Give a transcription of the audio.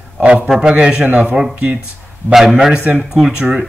of propagation of orchids by meristem culture